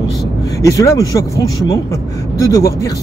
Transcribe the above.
Et cela me choque franchement de devoir dire.